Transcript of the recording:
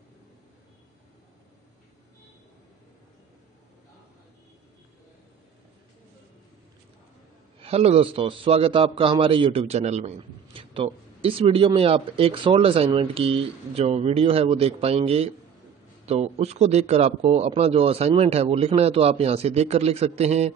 Hello दोस्तों, स्वागत है आपका हमारे यूट्यूब चैनल में। तो इस वीडियो में आप एक सॉल्व्ड असाइनमेंट की जो वीडियो है वो देख पाएंगे। तो उसको देखकर आपको अपना जो असाइनमेंट है वो लिखना है, तो आप यहाँ से देखकर लिख सकते हैं।